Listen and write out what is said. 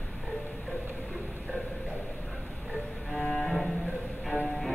(no speech)